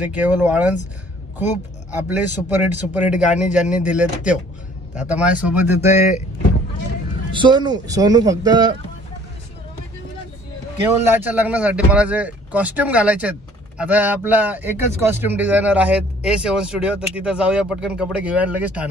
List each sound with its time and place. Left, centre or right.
0.0 s speech: centre
2.0 s speech: centre
5.9 s speech: left
7.3 s speech: centre
11.1 s speech: centre